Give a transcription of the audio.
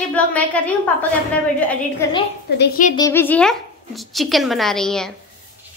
ये ब्लॉग मैं कर रही हूँ, पापा का अपना वीडियो एडिट करने। तो देखिए देवी जी है चिकन बना रही हैं।